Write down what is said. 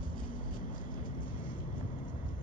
(no speech)